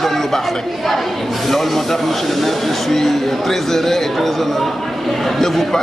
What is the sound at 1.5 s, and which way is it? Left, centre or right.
Speech, centre.